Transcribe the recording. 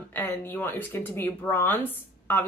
and you want your skin to be bronze.